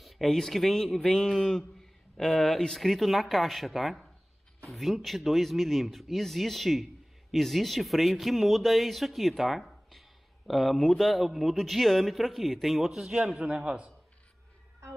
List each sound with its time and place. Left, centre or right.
0.0 s speech: centre
13.2 s a man's voice: centre